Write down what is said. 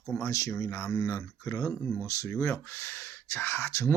조금 아쉬움이 남는 그런 모습이고요. 자, 정말.